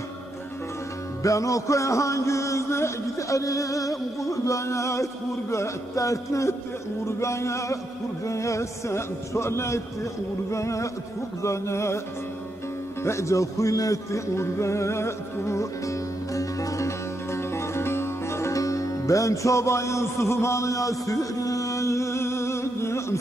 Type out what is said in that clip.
Ben o köye hangi yüzle giderim? Gurbet, gurbet, dertli ettin gurbet, gurbet, sen çöl ettin gurbet, gurbet. Ece huyl ettin gurbet, gurbet. Ben çoban Yusuf'um alıya sürüldüm.